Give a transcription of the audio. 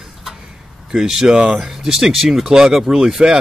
Because this thing seemed to clog up really fast.